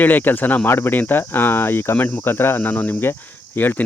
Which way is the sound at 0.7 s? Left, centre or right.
Left.